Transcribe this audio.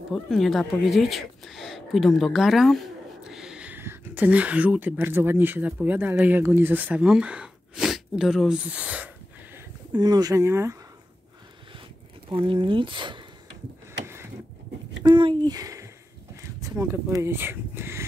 Nie da powiedzieć. Pójdą do gara. Ten żółty bardzo ładnie się zapowiada, ale ja go nie zostawiam do rozmnożenia. Po nim nic. No i co mogę powiedzieć?